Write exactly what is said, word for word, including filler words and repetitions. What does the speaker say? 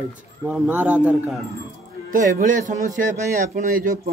ମୋର ମାର ଆଧାର କାର୍ଡ଼। ତ ଏଭଳିଆ ସମସ୍ୟା ପାଇଁ ଆପଣ ଏଇ ଯୋଉ।